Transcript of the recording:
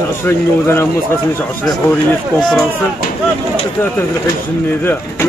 10 n yiwdan ammus ɣasen 10 iḥuriyen conférence. Tafed lḥijj-nni da.